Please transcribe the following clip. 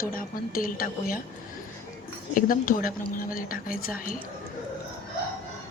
थोडं आपण तेल टाकूया, एकदम थोड्या प्रमाणामध्ये टाकायचं आहे.